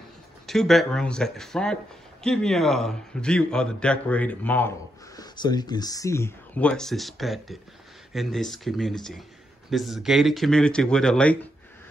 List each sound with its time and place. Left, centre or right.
0.5 s speech: centre